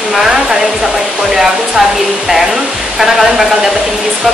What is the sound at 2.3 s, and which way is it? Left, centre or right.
Speech, centre.